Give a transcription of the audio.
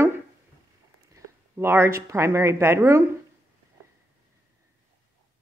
Large primary bedroom.